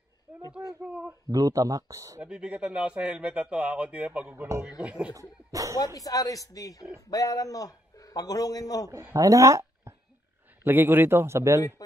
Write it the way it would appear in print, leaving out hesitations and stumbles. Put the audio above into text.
Glutamax. Nabibigatan na ako sa helmet na to ha. Konti na pagugulungin ko. What is RSD? Bayaran mo. Pagulungin mo. Ay na nga. Lagay ko rito sa bell.